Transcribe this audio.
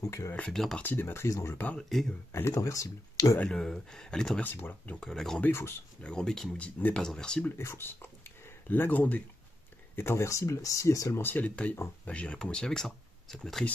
Donc elle fait bien partie des matrices dont je parle, et elle est inversible. Elle est inversible, voilà. Donc la grand B est fausse. La grand B qui nous dit n'est pas inversible est fausse. La grand D est inversible si et seulement si elle est de taille 1. Bah, j'y réponds aussi avec ça. Cette matrice